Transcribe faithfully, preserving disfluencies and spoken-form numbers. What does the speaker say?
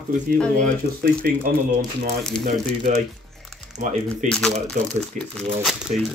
With you, otherwise you're sleeping on the lawn tonight with no duvet. I might even feed you like dog biscuits as well to tea.